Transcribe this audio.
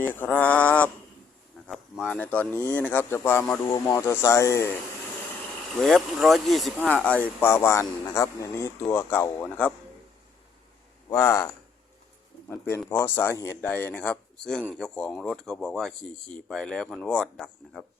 ครับ นะครับมาในตอนนี้นะครับจะพามาดูมอเตอร์ไซค์ เวฟ 125 ไอปาวานนะครับในนี้ตัวเก่านะครับ ว่า มันเป็นเพราะสาเหตุใดนะครับ ซึ่งเจ้าของรถเขาบอกว่าขี่ไปแล้วมันวอดดับนะครับ